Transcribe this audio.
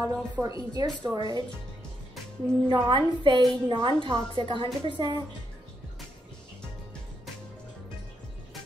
For easier storage, non-fade, non-toxic, 100%.